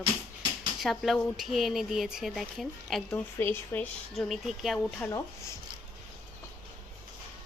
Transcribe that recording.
শাপলা উঠিয়ে এনে দিয়েছে, দেখেন একদম ফ্রেশ ফ্রেশ জমি থেকে উঠানো।